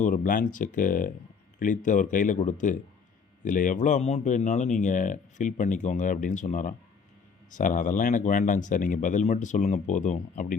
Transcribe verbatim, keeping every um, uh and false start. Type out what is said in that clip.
ஒரு பிளாங்க் செக்கை கிழித்து அவர் கையில் கொடுத்து, இதில் எவ்வளோ அமௌண்ட் வேணுனாலும் நீங்கள் ஃபில் பண்ணிக்கோங்க அப்படின்னு சொன்னாராம். சார் அதெல்லாம் எனக்கு வேண்டாங்க சார், நீங்கள் பதில் மட்டும் சொல்லுங்கள் போதும் அப்படின்னு.